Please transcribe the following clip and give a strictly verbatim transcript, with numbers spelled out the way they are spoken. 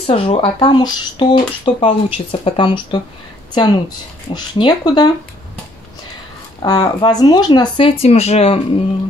Высажу, а там уж что, что получится, потому что тянуть уж некуда. Возможно, с этим же.